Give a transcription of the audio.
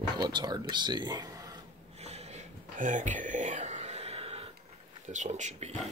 That one's hard to see. Okay. This one should be